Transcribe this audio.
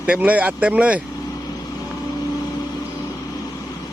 เต็มเลยอัดเต็มเลย